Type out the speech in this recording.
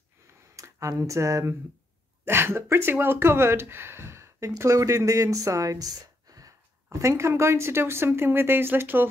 And they're pretty well covered, including the insides. I think I'm going to do something with these little